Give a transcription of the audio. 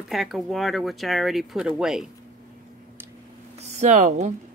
Pack of water, which I already put away. So